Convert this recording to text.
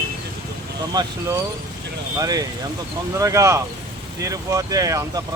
సమస్యలు మరి ఎంత తొందరగా తీరిపోతే అంత.